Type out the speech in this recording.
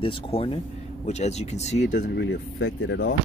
This corner, which as you can see, it doesn't really affect it at all.